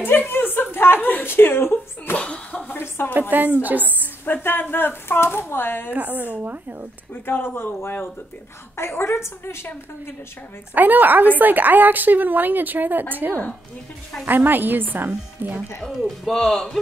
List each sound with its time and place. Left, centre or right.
0.0 s a sound: left
2.1 s slap: centre
2.5 s a sound: left
3.2 s a woman's voice: right
4.0 s speech: left
5.9 s a woman's voice: right
7.2 s speech: left
8.7 s a woman's voice: left
10.7 s a woman's voice: right
16.3 s a man's voice: centre